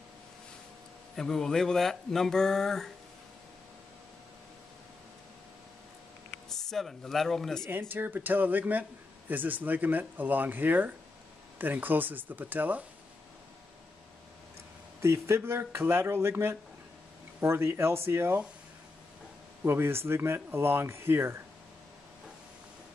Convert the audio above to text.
And we will label that number 7, the lateral meniscus. The anterior patellar ligament is this ligament along here that encloses the patella. The fibular collateral ligament, or the LCL, will be this ligament along here.